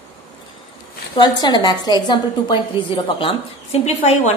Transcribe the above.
12th standard மேக்ஸ்ல example 2.30 பார்க்கலாம். Simplify 1.